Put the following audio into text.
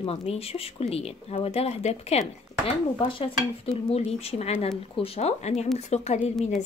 ما ينشفش كليا. ها هو راه داب كامل. الآن مباشرة نفدو ال moule اللي يمشي معنا للكوشه. راني عملت له قليل من.